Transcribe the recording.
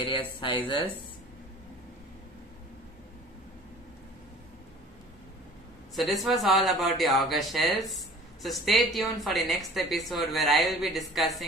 Various sizes. So this was all about the auger shells. So stay tuned for the next episode where I will be discussing